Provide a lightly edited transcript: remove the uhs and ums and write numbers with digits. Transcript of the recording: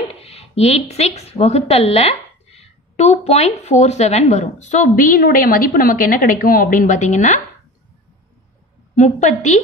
86 வகுத்தல்ல 2.47 வரும். ஸோ பியினுடைய மதிப்பு நமக்கு என்ன கிடைக்கும் அப்படின்னு பார்த்தீங்கன்னா 30.